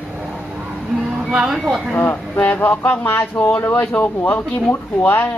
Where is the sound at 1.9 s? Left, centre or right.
Left.